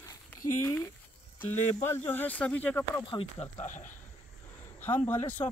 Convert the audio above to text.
कि लेबल जो है सभी जगह प्रभावित करता है। हम भले 100।